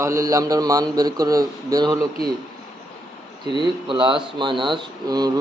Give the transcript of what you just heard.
তাহলে ল্যামডার মান বের হলো কি? 3 plus minus.